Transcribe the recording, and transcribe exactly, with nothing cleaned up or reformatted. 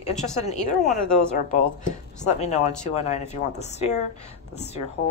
Interested in either one of those or both, just let me know on two one nine if you want the sphere, the sphere holder.